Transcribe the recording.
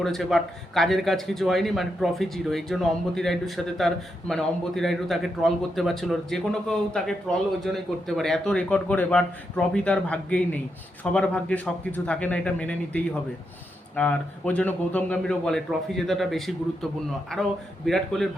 করেছে, বাট কাজের কাজ কিছু হয়নি, মানে ট্রফি জিরো। এর জন্য অম্বতি রায়ডুর সাথে তার মানে অম্বতি রায়ডু তাকে ট্রল করতে পারছিল, যে কোনো কেউ তাকে ট্রল ওই জন্যই করতে পারে, এত রেকর্ড করে, বাট ট্রফি তার ভাগ্যেই নেই। সবার ভাগ্যে সব কিছু থাকে না, এটা মেনে নিতেই হবে। আর ওই জন্য গৌতম গম্ভীরও বলে ট্রফি জেতাটা বেশি গুরুত্বপূর্ণ। আরও বিরাট কোহলির।